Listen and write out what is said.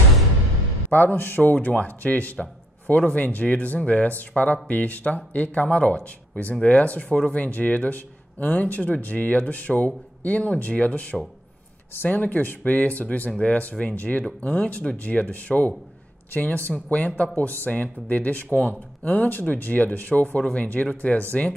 Para um show de um artista, foram vendidos ingressos para a pista e camarote. Os ingressos foram vendidos antes do dia do show e no dia do show, sendo que os preços dos ingressos vendidos antes do dia do show tinham 50% de desconto. Antes do dia do show foram vendidos 300